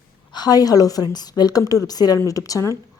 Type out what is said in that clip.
Hi hello friends, welcome to ரிப்சிரல் YouTube channel.